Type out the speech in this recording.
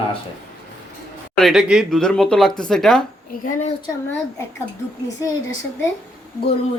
আসে। আর এটা কি দুধের মতো লাগতেছে এটা? এখানে হচ্ছে আমরা এক কাপ দুধ নিছি, এটার সাথে গোলমরিচ।